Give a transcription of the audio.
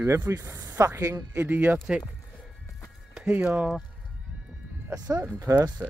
Every fucking idiotic PR. A certain person.